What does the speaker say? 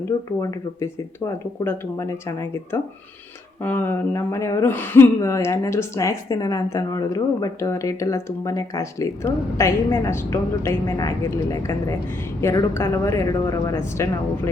200 rupees ಇತ್ತು. ಅದು ಕೂಡ ತುಂಬಾ ಚೆನ್ನಾಗಿತ್ತು. ನಮ್ಮನೆಯವರು ಏನಾದರೂ ಸ್ನ್ಯಾಕ್ಸ್ ತಿನ್ನೋಣ ಅಂತ ನೋಡಿದ್ರು, ಬಟ್ ರೇಟೆಲ್ಲ ತುಂಬಾ ಕಾಸ್ಟ್ಲಿ ಇತ್ತು. ಟೈಮೇನು ಅಷ್ಟೊಂದು ಟೈಮೇನು ಆಗಿರಲಿಲ್ಲ, ಯಾಕಂದರೆ 2.25 ಅವರ್, 2.5 ಅವರ್ ಅಷ್ಟೇ ನಾವು.